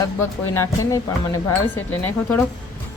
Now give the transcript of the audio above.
લગભગ કોઈ નાખે નહીં, પણ મને ભાવે છે એટલે નાખ્યો થોડોક.